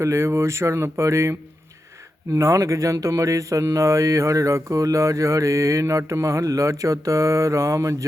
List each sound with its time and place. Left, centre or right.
0.0 s a man's voice: right